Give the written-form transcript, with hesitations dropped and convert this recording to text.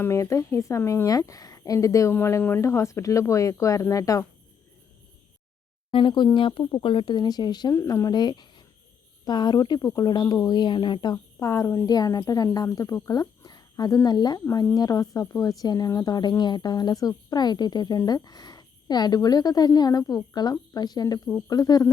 ഈ സമയം ഞാൻ എന്റെ ദേവമോളെയും കൊണ്ട് ഹോസ്പിറ്റലിൽ പോയേക്കുമായിരുന്നു കേട്ടോ. അങ്ങനെ കുഞ്ഞാപ്പ് പൂക്കളിട്ടതിന് ശേഷം നമ്മുടെ പാറൂട്ടി പൂക്കളിടാൻ പോവുകയാണ് കേട്ടോ. പാറുവിന്റെയാണ് കേട്ടോ രണ്ടാമത്തെ പൂക്കളം. അത് നല്ല മഞ്ഞ റോസാപ്പൂ വെച്ച് തന്നെ അങ്ങ് തുടങ്ങി കേട്ടോ. നല്ല സൂപ്പറായിട്ട് ഇട്ടിട്ടുണ്ട്. അടിപൊളിയൊക്കെ തന്നെയാണ് പൂക്കളം. പക്ഷേ എന്റെ പൂക്കൾ തീർന്നു.